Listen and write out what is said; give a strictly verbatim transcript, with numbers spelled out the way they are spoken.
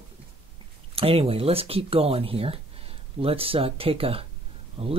Anyway, let's keep going here. Let's uh, take a, a little.